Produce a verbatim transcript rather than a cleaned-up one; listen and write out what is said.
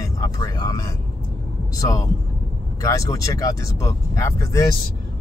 I pray, amen. So, guys, go check out this book. After this,